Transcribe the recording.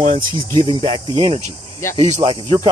Ones, he's giving back the energy. Yep. He's like, if you're